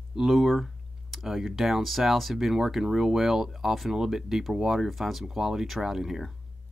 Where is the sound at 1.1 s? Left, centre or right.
Centre.